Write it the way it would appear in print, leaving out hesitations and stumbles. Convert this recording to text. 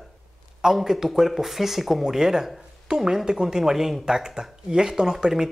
Aunque tu cuerpo físico muriera, tu mente continuaría intacta, y esto nos permite.